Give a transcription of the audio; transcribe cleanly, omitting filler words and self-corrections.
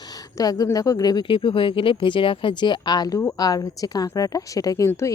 তো একদম দেখো গ্রেভি গ্রেভি হয়ে গেলে ভেজে রাখা যে আলু আর হচ্ছে কাঁকড়াটা সেটা কিন্তু।